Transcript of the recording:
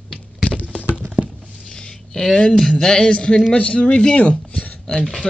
And that is pretty much the review.